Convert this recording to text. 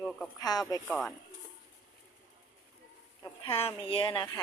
ดูกับข้าวไปก่อน กับข้าวมีเยอะนะคะ